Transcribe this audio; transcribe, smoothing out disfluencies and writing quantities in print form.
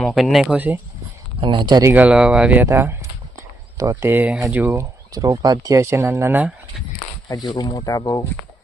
કરી નાખ્યો છે અને હજારી ગાલ વાવ્યા હતા, તો તે હજુ રોપા થયા છે નાના નાના, હજુ મોટા બહુ.